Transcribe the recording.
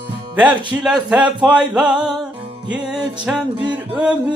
Zevk ile sefayla geçen bir ömür.